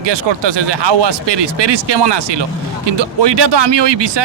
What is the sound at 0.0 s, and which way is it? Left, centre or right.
A man's voice, right.